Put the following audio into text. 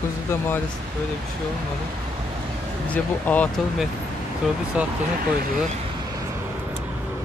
9'da maalesef böyle bir şey olmadı. Bize bu atıl metrobüs hattını koydular.